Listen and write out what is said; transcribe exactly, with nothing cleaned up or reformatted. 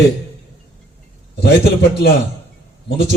రైతుల పట్ల ముందు.